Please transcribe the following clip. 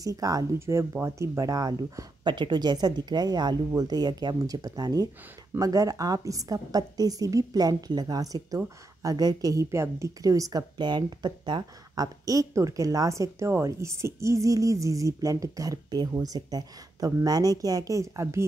इसी का आलू जो है बहुत ही बड़ा आलू, पटेटो जैसा दिख रहा है, ये आलू बोलते हैं या क्या मुझे पता नहीं है, मगर आप इसका पत्ते से भी प्लांट लगा सकते हो। अगर कहीं पे आप दिख रहे हो इसका प्लांट पत्ता, आप एक तोड़ के ला सकते हो और इससे इजीली जीजी प्लांट घर पे हो सकता है। तो मैंने क्या है कि अभी।